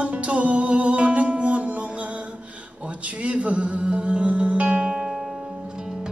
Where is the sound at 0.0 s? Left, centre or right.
Right.